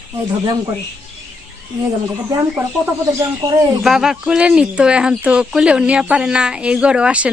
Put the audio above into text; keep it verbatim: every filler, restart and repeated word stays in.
এই ধর ব্যায়াম করে, নিয়ে যাবো, ব্যায়াম করে, কত পদের ব্যায়াম করে। বাবা কুলে নিত, এখন তো কুলেও নিয়ে পারে না, এই ঘরেও আসে।